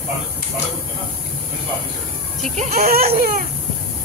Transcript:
ठीक है।